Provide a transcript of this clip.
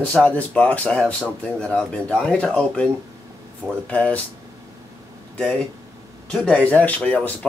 Inside this box I have something that I've been dying to open for the past day. 2 days actually. I was supposed